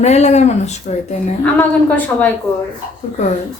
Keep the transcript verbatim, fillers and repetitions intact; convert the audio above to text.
আমরা এলাকার মানুষ কয়, তাই না? আমাগন কয়, সবাই কয়। কয়।